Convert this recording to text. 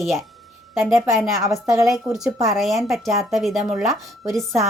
ചെയ്യാൻ, തന്റെ പിന്നെ അവസ്ഥകളെക്കുറിച്ച് പറയാൻ പറ്റാത്ത വിധമുള്ള ഒരു.